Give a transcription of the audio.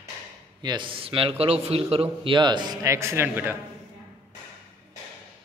Yes, smell करो, feel करो। Yes, excellent बेटा।